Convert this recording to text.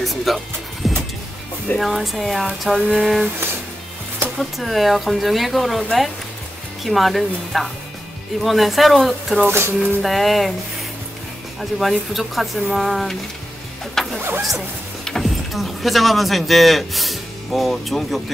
알겠습니다. 안녕하세요. 저는 소프트웨어 검증 1그룹의 김아름입니다. 이번에 새로 들어오게 됐는데 아직 많이 부족하지만 예쁘게 봐주세요. 회장하면서 이제 뭐 좋은 기억도.